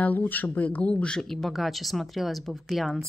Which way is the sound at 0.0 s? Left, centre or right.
Left.